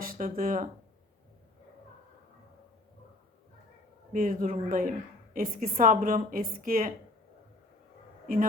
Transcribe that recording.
Başladığı bir durumdayım. Eski sabrım, eski